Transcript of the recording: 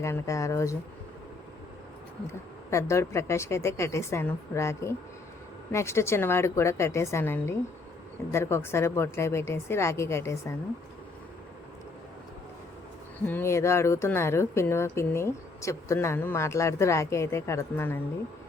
కనుక ఆ రోజు. ఇంకా పెద్దోడు ప్రకాష్కి అయితే కట్టేశాను రాఖీ. నెక్స్ట్ చిన్నవాడికి కూడా కట్టేశానండి. ఇద్దరికి ఒకసారి బొట్లే పెట్టేసి రాఖీ కట్టేశాను. ఏదో అడుగుతున్నారు పిన్ని పిన్ని, చెప్తున్నాను, మాట్లాడుతూ రాఖీ అయితే కడుతున్నానండి.